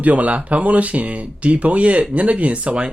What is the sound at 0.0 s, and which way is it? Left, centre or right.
Speech, right.